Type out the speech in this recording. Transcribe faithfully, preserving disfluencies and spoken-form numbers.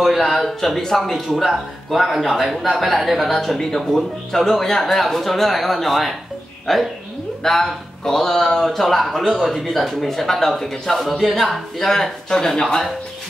Rồi là chuẩn bị xong thì chú đã có hai bạn nhỏ này cũng đã quay lại đây và đã chuẩn bị được bốn chậu nước rồi nhá. Đây là bốn chậu nước này các bạn nhỏ này. Đấy, đang có chậu lạng có nước rồi thì bây giờ chúng mình sẽ bắt đầu từ cái chậu đầu tiên nhá. Đi ra đây, chậu nhỏ nhỏ ấy.